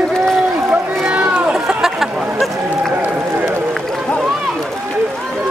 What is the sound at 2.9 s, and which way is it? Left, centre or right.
Run, right.